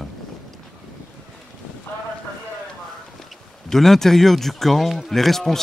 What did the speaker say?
De l'intérieur du camp, les responsables